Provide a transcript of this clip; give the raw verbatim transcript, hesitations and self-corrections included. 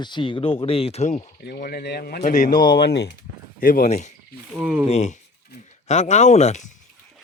สี่กระโดกกระเดอยู่ถึง ยังวันแรงมัน อันนี้นอมันนี่เห็นบ่นี่ นี่ หักเอาน่ะ.